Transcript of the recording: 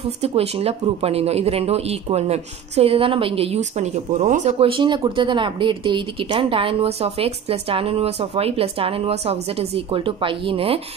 Fifth கொஷினில் prove பண்ணியிருந்தோம் இது ரெண்டும் ஈக்குவல்னு. ஸோ இதை தான் நம்ம இங்கே யூஸ் பண்ணிக்க போகிறோம். ஸோ கொஷினில் கொடுத்ததை நான் அப்படியே எடுத்து எழுதிக்கிட்டேன். Tan inverse of x plus tan inverse of y plus tan inverse of z is equal to பைன்னு.